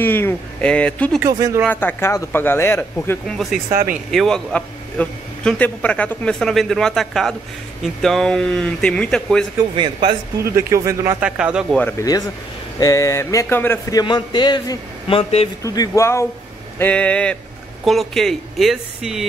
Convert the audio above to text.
Tudo que eu vendo no atacado pra galera, porque como vocês sabem, eu de um tempo pra cá tô começando a vender no atacado, então tem muita coisa que eu vendo, quase tudo daqui eu vendo no atacado agora, beleza? Minha câmera fria manteve tudo igual. Coloquei esse